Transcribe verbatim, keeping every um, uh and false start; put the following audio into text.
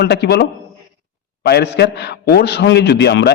কি বলো? পাই আর স্কোয়ার। ওর সঙ্গে যদি আমরা